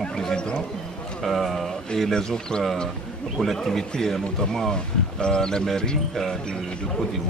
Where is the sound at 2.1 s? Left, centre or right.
Centre.